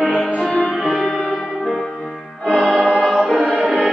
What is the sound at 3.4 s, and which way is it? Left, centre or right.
Music, right.